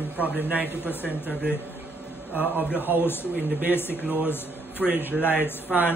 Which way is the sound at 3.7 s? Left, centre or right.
Left.